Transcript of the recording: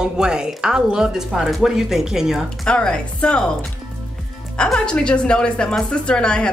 Way. I love this product. What do you think, Kenyah? All right, so I've actually just noticed that my sister and I have